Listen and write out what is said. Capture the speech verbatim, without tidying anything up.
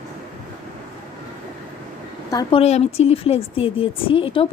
তারপরে আমি chilli flakes দিয়ে দিয়েছি, এটাও।